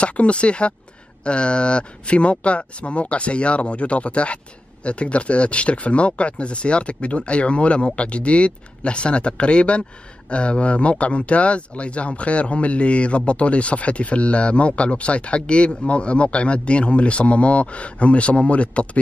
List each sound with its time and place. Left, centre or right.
0.0 s speech: left